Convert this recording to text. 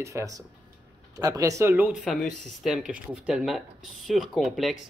De faire ça. Après ça, l'autre fameux système que je trouve tellement surcomplexe.